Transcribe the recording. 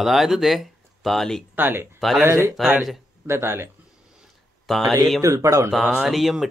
അതായത് ദേ താലി. താലി. താലി. താലി. താലിയും ഉൾപ്പെടെ ഉണ്ട്. താലിയും.